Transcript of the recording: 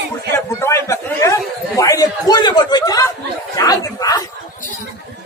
குடிக்கல புட்டவாய் பத்தி வாயில கூலி போட்டு வைக்க யாருக்குடா?